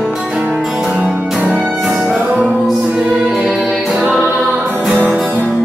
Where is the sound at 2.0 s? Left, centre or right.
Right.